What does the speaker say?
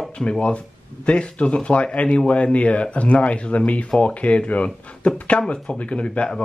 Me was this doesn't fly anywhere near as nice as a Mi 4K drone. The camera's probably going to be better.